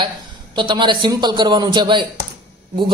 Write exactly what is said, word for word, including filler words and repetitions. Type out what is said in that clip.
તો તમારે સિમ્પલ કરવાનું છે ભાઈ, ગૂગલ.